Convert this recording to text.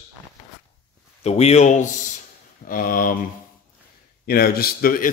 The wheels, you know, just